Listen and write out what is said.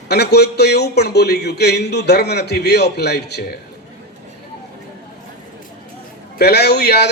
અને કોઈક તો એવું પણ બોલી ગયું કે હિન્દુ ધર્મ નથી, way of life છે. પહેલા એવું યાદ.